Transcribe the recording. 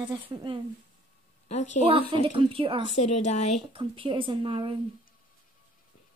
A different room. Okay. Oh, I found a computer. So did I. A computer's in my room.